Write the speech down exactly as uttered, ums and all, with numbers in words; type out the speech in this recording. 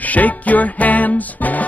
Shake your hands.